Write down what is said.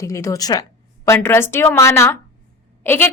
લીધો છે, પણ ટ્રસ્ટીઓમાંના એક એક.